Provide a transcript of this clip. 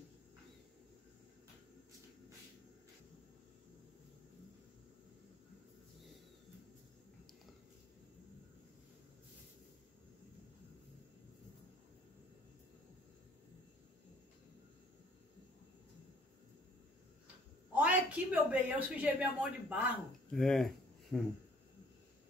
Olha aqui, meu bem, eu sujei minha mão de barro. É.